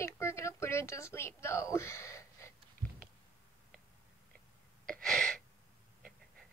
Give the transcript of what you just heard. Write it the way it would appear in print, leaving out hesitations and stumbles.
Think we're gonna put her to sleep though.